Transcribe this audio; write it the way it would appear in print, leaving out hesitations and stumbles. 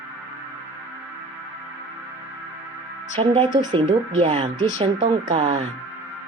ฉันได้ทุกสิ่งทุกอย่างที่ฉันต้องการ